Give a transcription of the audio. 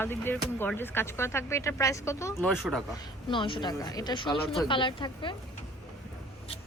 দিক দিয়ে এরকম গর্জিয়াস কাজ করা থাকবে। এটার প্রাইস কত? 900 টাকা। 900 টাকা। এটা সুন্দর সুন্দর কালার থাকবে।